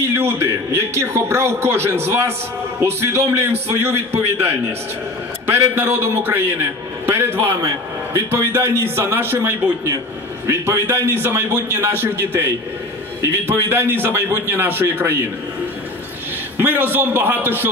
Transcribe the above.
Люди, яких обрав кожен з вас, усвідомлюємо свою відповідальність перед народом України, перед вами, відповідальність за наше майбутнє, відповідальність за майбутнє наших дітей і відповідальність за майбутнє нашої країни. Ми разом багато що